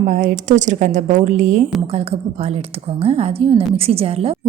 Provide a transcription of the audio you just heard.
நம்ம எடுத்து வச்சுருக்க அந்த பவுல்லையே 3/4 கப்பு பால் எடுத்துக்கோங்க. அதையும் இந்த மிக்சி ஜாரில்.